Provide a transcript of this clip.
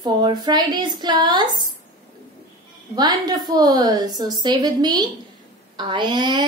For Friday's class? Wonderful. So say with me, I